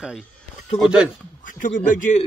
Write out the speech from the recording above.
Który będzie.